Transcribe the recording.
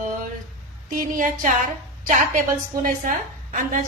3 या 4 टेबलस्पून ऐसा अंदाज।